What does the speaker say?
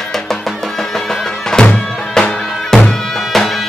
(no speech)